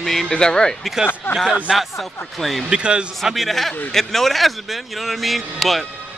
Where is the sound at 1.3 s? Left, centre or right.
Left.